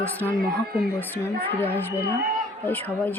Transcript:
স্নান, মহাকুম্ভ স্নান ফিরে আসবে না। তাই সবাই।